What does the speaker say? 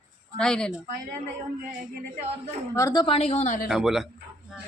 राहिलेलं. पहिल्यांदा येऊन गेले ते अर्ध घेऊन. अर्ध पाणी घेऊन आलेलं. हां, बोला.